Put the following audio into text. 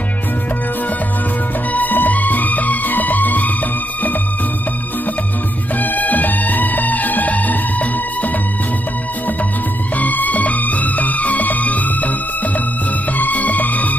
(no speech)